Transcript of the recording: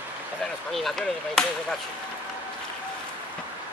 A zaraz pani nabiorę, że pani sobie zobaczy.